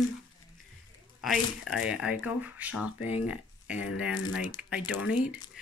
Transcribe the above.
I go shopping and then like I donate.